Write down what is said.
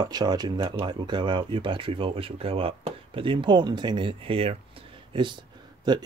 Charging, that light will go out, your battery voltage will go up. But the important thing here is that